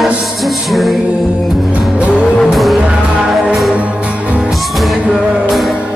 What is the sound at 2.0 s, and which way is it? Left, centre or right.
Music, right.